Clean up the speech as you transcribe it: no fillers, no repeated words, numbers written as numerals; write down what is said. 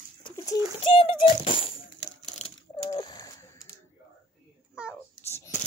Ouch.